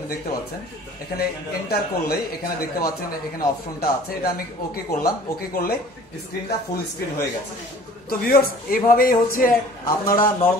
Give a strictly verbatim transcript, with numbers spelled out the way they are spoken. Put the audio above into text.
দেখতে পাচ্ছেন এখানে এন্টার করলেই এখানে দেখতে পাচ্ছেন এখানে অপশনটা আছে, এটা আমি ওকে করলাম, ওকে করলে স্ক্রিনটা ফুল স্ক্রিন হয়ে গেছে। তো ভিউয়ার্স, এইভাবেই হচ্ছে আপনারা নর্মাল।